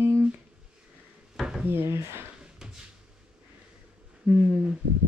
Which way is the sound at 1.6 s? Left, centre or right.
Right.